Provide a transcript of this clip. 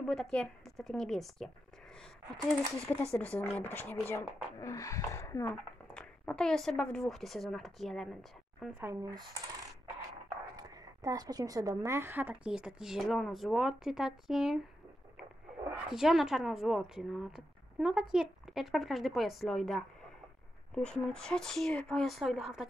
Były takie niebieskie. No to jest z 15 sezonu, jakby ktoś nie wiedział. No. No to jest chyba w dwóch tych sezonach taki element. On fajny jest. Teraz przejdźmy sobie do mecha. Taki jest taki zielono-złoty taki. Taki zielono-czarno-złoty, no. No taki jak prawie każdy pojazd Lloyda. Tu już mój trzeci pojazd Lloyda w takim.